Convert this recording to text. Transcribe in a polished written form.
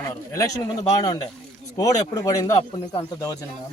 Election ముందు బాగానే ఉండే, స్కోర్ ఎప్పుడు పడిందో అప్పటి నుంచి అంత దౌర్జన్యం.